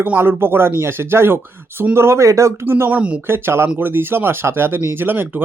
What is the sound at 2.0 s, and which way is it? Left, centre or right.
Speech, right.